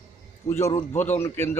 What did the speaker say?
পুজোর উদ্বোধন কেন্দ্র।